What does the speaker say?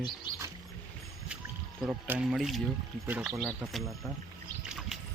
થોડોક ટાઈમ મળી ગયો નીકળ્યો પલાળતા પલાળતા.